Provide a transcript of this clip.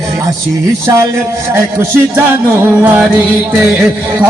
80 সালের 21 জানুয়ারিতে।